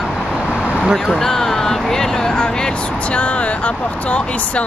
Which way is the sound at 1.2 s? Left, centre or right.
Centre.